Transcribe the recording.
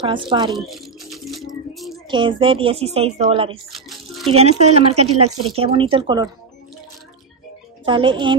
Crossbody, que es de $16. Y vean este de la marca Deluxity, qué bonito el color. Sale en